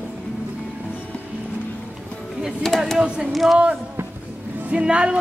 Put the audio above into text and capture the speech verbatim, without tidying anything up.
Y decir a Dios: Señor, si en algo